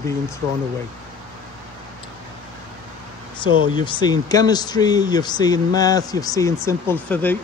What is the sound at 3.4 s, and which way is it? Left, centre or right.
Speech, centre.